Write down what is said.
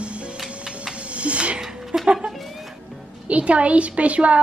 Então é isso, pessoal.